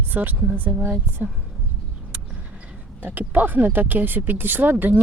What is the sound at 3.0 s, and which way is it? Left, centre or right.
Speech, right.